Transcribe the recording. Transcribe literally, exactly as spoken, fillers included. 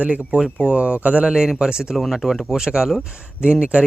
పో పో- కదలలేని పరిస్థితిలో ఉన్నటువంటి పోషకాలు దీన్ని కరిగి.